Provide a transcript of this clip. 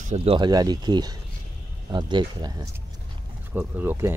2021 आप देख रहे हैं, इसको रोकें।